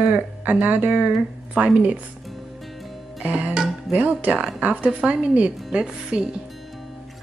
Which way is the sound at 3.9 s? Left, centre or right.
Right.